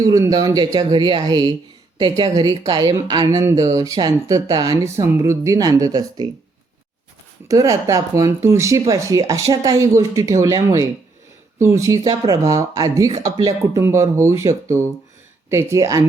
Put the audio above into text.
वृंदावन ज्याच्या घरी आहे त्याच्या घरी कायम आनंद, शांतता आणि समृद्धी नांदत असते. तर आता आपण तुळशीपाशी अशा काही गोष्टी ठेवल्यामुळे तुळशीचा प्रभाव अधिक आपल्या कुटुंबावर होऊ शकतो. त्याची.